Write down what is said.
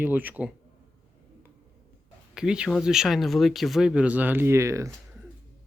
Гілочку. Квітів надзвичайно великий вибір, взагалі.